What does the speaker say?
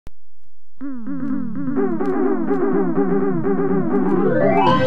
(no speech)